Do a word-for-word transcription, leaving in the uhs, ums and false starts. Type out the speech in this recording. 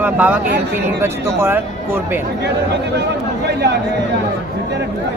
আমার বাবাকে এমপি নির্বাচিত করার করবেন।